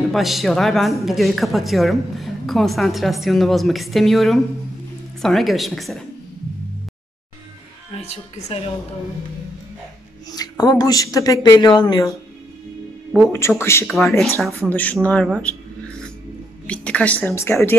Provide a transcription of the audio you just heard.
Başlıyorlar. Ben videoyu kapatıyorum. Konsantrasyonunu bozmak istemiyorum. Sonra görüşmek üzere. Ay çok güzel oldu. Ama bu ışıkta pek belli olmuyor. Bu çok ışık var etrafında, şunlar var. Bitti kaşlarımız. Gel ödeyelim.